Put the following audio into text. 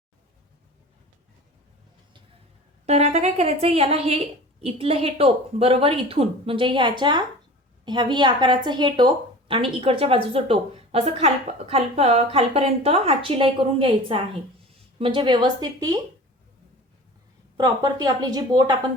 तर आता काय करायचं, याला हे इथलं हे टोक बरोबर इथून म्हणजे ह्या व्ही आकाराचं हे टोक आणि इकडच्या बाजूचं टोक असं खालपर्यंत हात शिलाई करून घ्यायचं आहे. म्हणजे व्यवस्थित ती प्रॉपर ती आपली जी बोट आपण